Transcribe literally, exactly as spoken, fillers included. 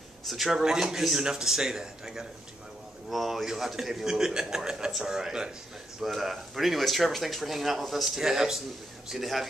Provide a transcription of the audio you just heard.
So Trevor, I didn't pay you enough to say that. I gotta empty my wallet. Well, you'll have to pay me a little bit more if that's all right. Nice, nice. But uh, but anyways, Trevor, thanks for hanging out with us today. Yeah, absolutely. absolutely. Good to have you.